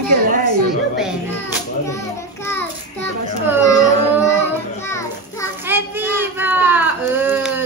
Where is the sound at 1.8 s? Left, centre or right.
Centre.